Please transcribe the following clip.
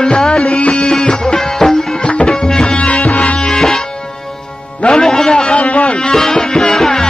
لالی. نام خدا خان گل.